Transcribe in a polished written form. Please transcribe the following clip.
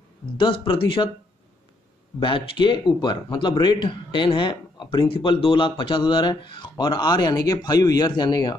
10% ब्याज के ऊपर, मतलब रेट 10 है, प्रिंसिपल 2,50,000 है और आर यानी कि 5 ईयर्स यानी।